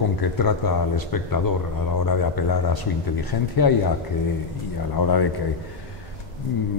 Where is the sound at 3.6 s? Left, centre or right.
Left.